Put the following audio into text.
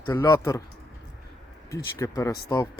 Вентилятор пічки перестав.